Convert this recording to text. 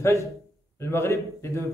الفجر, المغرب, les deux.